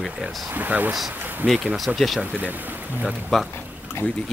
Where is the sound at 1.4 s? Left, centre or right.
Centre.